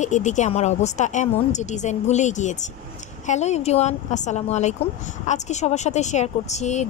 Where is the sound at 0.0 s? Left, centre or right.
Left.